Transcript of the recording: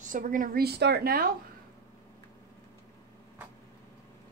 So we're going to restart now.